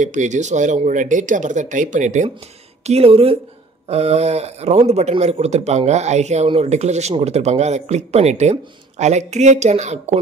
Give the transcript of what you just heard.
Page. So அதில் உங்களோட date of பர்த்தை type பண்ணிவிட்டு கீழே ஒரு ரவுண்டு பட்டன் மாதிரி கொடுத்துருப்பாங்க. ஐ ஹேவ்னு ஒரு டிக்ளரேஷன் கொடுத்துருப்பாங்க. அதை கிளிக் பண்ணிவிட்டு அதில் create an account.